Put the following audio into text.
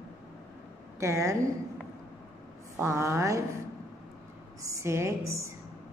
10, 5, 6.